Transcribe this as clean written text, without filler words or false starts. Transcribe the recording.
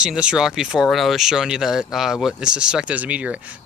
Seen this rock before when I was showing you that what is suspected as a meteorite.